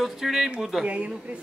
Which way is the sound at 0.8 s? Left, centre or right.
Right.